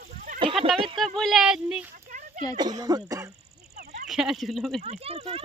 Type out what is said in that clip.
દેખા, તમે તો કોઈ બોલ્યા જ નહીં. ક્યાં ઝૂલો મેં ભાઈ, ક્યાં ઝૂલો મેં?